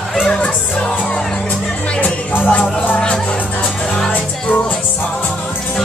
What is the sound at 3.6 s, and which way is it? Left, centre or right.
Music, centre.